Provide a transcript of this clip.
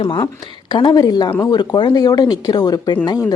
கணவர் இல்லாமல் ஒரு குழந்தையோட நிற்கிற ஒரு பெண்ணை இந்த